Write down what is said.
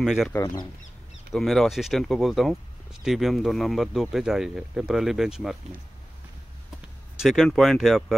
Major करना है। तो मेरा असिस्टेंट को बोलता हूँ TBM 2 number 2 पे जाइए टेम्पररी बेंचमार्क में। सेकेंड पॉइंट है आपका।